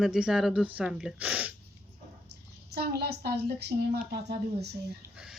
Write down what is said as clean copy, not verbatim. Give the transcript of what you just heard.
ते सारं दूध सांडलं. चांगलं असतं, आज लक्ष्मी माताचा दिवस आहे.